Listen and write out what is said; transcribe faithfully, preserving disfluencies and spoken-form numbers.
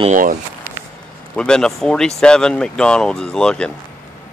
One. We've been to forty-seven McDonald's is looking.